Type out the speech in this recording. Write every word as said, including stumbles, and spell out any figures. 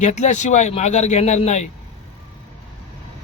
घेतल्याशिवाय माघार घेणार नाही.